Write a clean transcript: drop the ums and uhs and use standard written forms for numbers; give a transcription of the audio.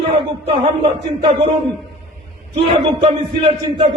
চুরাগুপ্তা হামলার চিন্তা করুন, চুরাগুপ্তা মিছিলের চিন্তা।